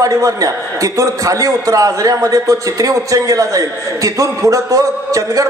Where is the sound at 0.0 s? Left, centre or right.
Right.